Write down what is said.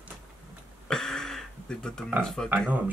They put the most fucking. I know. I'm.